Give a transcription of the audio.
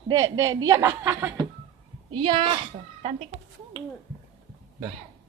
Dek, dek, diam. Iya, tuh, cantik kan? Dah.